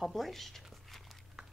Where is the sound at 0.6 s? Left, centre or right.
Centre.